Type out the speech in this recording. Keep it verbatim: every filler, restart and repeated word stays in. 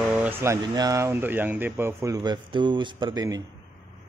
Selanjutnya untuk yang tipe full wave dua seperti ini.